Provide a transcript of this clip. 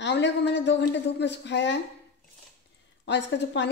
आंवले को मैंने 2 घंटे धूप में सुखाया है और इसका जो पानी।